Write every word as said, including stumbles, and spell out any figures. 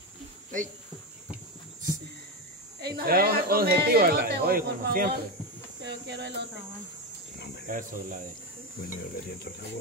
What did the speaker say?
Ey. Ey, no Sea objetivo, Gladys, oye, como siempre. Yo quiero elote. Eso, Gladys. Bueno, yo le siento el sabor.